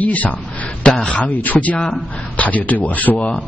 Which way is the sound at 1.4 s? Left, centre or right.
Left.